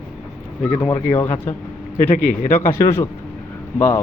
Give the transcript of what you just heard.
দেখি তোমার কি খাচ্ছ? এটা কি? এটাও কাশির ওষুধ? বা।